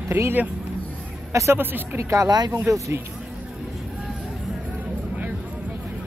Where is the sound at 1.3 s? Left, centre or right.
Right.